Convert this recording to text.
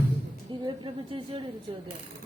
ദിവ്യപ്രഭ ചേച്ചിയോട് ഒരു ചോദ്യം.